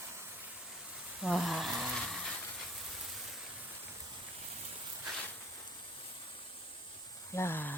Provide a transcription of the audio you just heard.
와. 야.